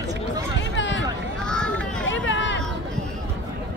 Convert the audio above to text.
Abraham! Abraham!